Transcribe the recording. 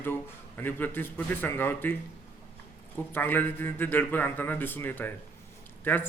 आणि प्रतिस्पर्धी संघावरती खूप चांगल्या रीतीने ते दडपण आणताना दिसून येत आहेत. त्याच.